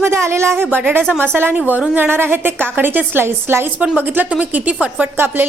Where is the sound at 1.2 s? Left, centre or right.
Right.